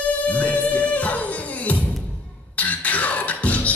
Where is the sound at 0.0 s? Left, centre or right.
Left.